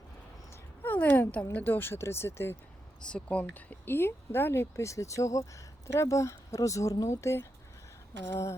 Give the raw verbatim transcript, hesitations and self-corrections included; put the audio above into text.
Але там не довше тридцяти секунд. І далі після цього треба розгорнути.